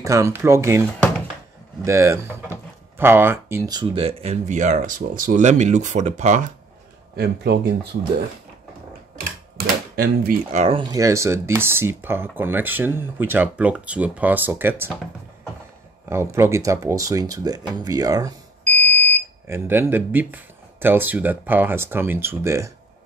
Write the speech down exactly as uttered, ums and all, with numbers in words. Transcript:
Can plug in the power into the N V R as well. So let me look for the power and plug into the, the N V R. Here is a D C power connection which I plugged to a power socket. I'll plug it up also into the N V R, and then the beep tells you that power has come into the